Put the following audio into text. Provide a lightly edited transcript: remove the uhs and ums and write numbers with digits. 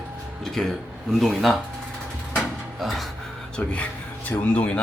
이렇게 운동이나 제 운동이나.